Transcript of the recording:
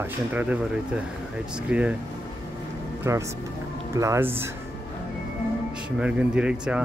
Și într-adevăr, uite, aici scrie Karlsplatz și merg în direcția.